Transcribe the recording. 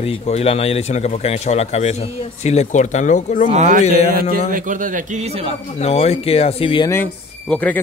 Rico. Y la Naya le diciendo que porque han echado la cabeza. Sí, si le cortan lo malo y dejan nomás. Le cortan de aquí, dice, va. No, es que así vienen. ¿Vos crees que